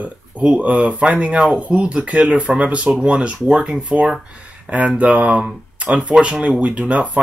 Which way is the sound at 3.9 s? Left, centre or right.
Centre.